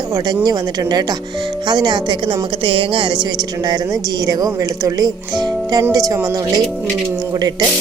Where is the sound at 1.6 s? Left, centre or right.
Right.